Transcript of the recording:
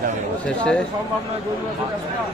শেষে।